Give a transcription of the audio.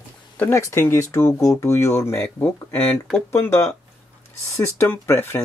The next thing is to go to your MacBook and open the system preferences.